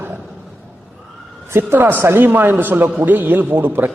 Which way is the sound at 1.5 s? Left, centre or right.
Right.